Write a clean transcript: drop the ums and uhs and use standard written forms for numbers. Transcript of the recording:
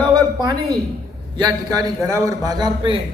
गडावर पाणी, या ठिकाणी गडावर बाजारपेठ.